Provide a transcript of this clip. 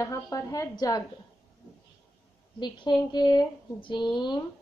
यहाँ पर है जग, लिखेंगे जीम।